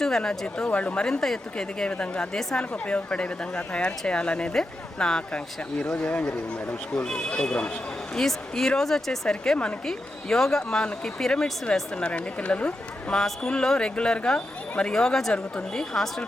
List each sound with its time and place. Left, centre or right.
0.0 s speech: centre
1.0 s speech: centre
6.0 s a man's voice: left
8.1 s speech: centre